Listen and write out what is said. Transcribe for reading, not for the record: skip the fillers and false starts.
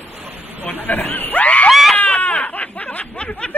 Oh, tak ada.